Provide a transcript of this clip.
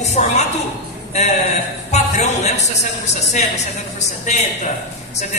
O formato padrão, né? 60 por 60, 70 por 70, 70.